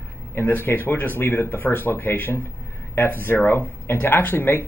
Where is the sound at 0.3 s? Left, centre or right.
Left.